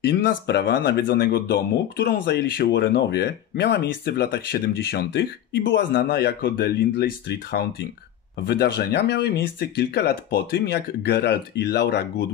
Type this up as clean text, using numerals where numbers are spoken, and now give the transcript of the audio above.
Inna sprawa nawiedzonego domu, którą zajęli się Warrenowie, miała miejsce w latach 70. i była znana jako The Lindley Street Haunting. Wydarzenia miały miejsce kilka lat po tym, jak Gerald i Laura.